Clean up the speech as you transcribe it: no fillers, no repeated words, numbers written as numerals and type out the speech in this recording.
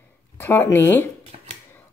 Cottonee.